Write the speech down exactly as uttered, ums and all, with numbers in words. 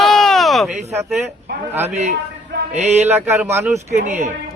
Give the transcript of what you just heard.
সেই সাথে আমি এই এলাকার মানুষকে নিয়ে।